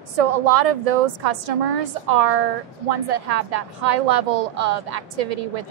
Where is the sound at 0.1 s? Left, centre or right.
Right.